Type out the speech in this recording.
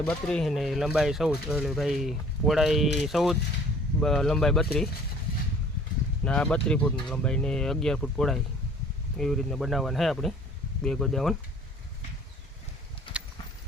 32 ને લંબાઈ 14, એટલે ભાઈ પહોળાઈ 14, લંબાઈ 32 ને આ 32 ફૂટ લંબાઈ ને 11 ફૂટ પહોળાઈ, એવી રીતના બનાવવાના છે આપણે બે ગોડાઉન.